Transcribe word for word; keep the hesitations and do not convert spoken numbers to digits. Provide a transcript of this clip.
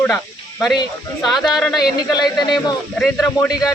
కూడా మరి సాధారణ ఎన్నికలైతేనేమో నరేంద్ర మోడీ గారి.